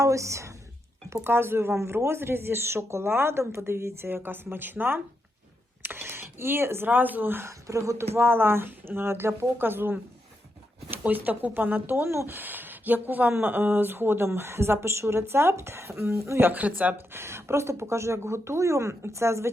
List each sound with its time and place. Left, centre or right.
0.0 s speech: right
16.5 s speech: centre
17.2 s speech: right